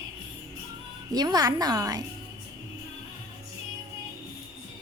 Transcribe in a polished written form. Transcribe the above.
ยิ้มหวานหน่อย